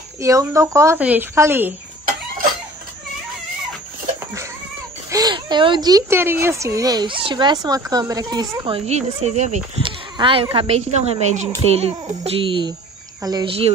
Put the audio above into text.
E eu não dou conta, gente, fica ali. É o dia inteirinho assim, gente. Se tivesse uma câmera aqui escondida, vocês iam ver. Ah, eu acabei de dar um remedinho pra ele de alergia.